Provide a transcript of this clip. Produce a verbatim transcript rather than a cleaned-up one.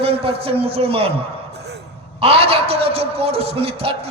Percent মুসলমান। আজ এত বছর পর শুনি থার্টি।